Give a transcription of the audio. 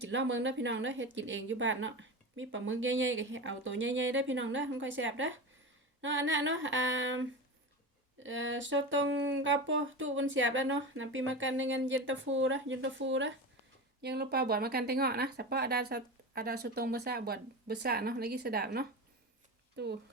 กินลองเบิ่งเด้อพี่น้องเด้อเฮ็ดกินเองอยู่บ้านเนาะมีปลาหมึกใหญ่ๆก็เฮ็ดเอาตัวใหญ่ๆเด้อพี่น้องเด้อมันค่อยแซ่บเด้อ เนาะอันนั้นเนาะ Sotong gapo tu pun siap dah noh. Nanti makan dengan jentafu dah, jentafu dah. Jangan lupa buat makan tengok nah. Siapa ada sotong besar buat besar noh, lagi sedap noh. Tu.